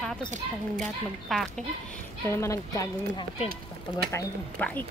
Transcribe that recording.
Sapatos at pahinda at magpake. Ito naman ang gagawin natin. Papagawa tayo ng bike.